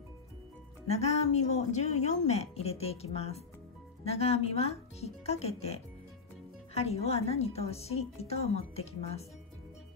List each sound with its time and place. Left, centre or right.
0.8 s speech: left